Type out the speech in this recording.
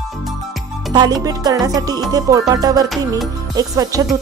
थालीपीठ करण्यासाठी इथे पोळपाटावरती मी एक स्वच्छ.